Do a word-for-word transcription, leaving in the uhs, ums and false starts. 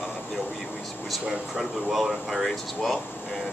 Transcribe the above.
Uh, you know, we, we, we swam incredibly well at Empire Eights as well, and.